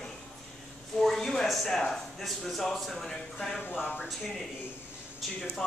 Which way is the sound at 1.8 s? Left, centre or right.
Centre.